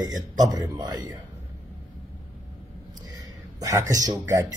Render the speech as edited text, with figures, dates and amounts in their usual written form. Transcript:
Dabri maayo. Waxaa ka soo gaadhay.